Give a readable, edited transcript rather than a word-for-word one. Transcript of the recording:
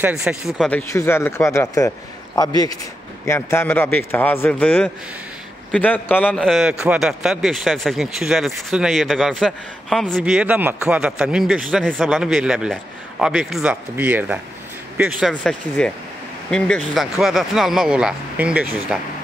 58 kvadrat, 250 kvadratı obyekt, yəni təmir obyekti hazırdır. Bir də qalan kvadratlar 558, 250 çıxsa nə yerdə qalırsa, hamısı bir yerdə, amma kvadratlar 1500-dən hesablanıb verilə bilər. Obyektli zatdır bir yerdə. 558-i 1500-dən kvadratını almaq olar, 1500-dən.